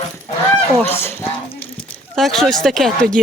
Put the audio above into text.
Ось. Так щось таке тоді.